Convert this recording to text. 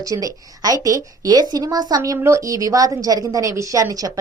వచ్చింది. అయితే ఏ సినిమా సమయంలో ఈ వివాదం జరిగిందనే విషయాన్ని చెప్పలేదు.